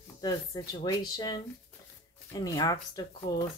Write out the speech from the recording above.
the situation, any obstacles.